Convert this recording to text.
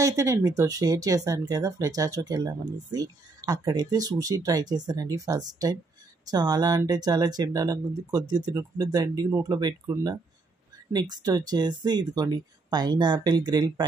అయితే నేను మీతో షేర్ చేశాను కదా ఫ్లెచాచోకి వెళ్ళామనేసి. అక్కడైతే సూషి ట్రై చేశానండి ఫస్ట్ టైం. చాలా అంటే చాలా చండాలంగా ఉంది. కొద్దిగా తినకుండా దండిగా నోట్లో పెట్టుకున్నా. నెక్స్ట్ వచ్చేసి ఇదిగోండి పైనాపిల్ గ్రిల్.